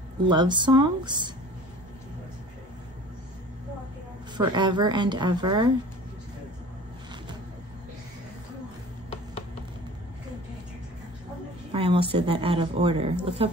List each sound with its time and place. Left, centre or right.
0.3 s a woman's voice: centre
4.4 s a woman's voice: centre
11.7 s a woman's voice: centre